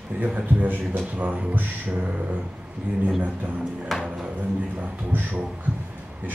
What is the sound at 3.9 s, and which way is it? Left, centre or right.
Speech, centre.